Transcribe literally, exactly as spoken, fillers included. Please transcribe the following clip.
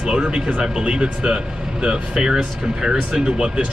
Loader because I believe it's the, the fairest comparison to what this